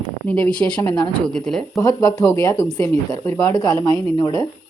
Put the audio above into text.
നിന്റെ വിശേഷം എന്നാണ് ചോദ്യത്തിൽ. ബഹുത് വക്ത് ഹോ ഗയാ തുംസെ മിൽക്കർ, ഒരുപാട് കാലമായി നിന്നോട്.